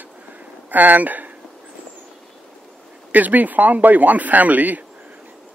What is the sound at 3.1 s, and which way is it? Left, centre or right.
A man's voice, right.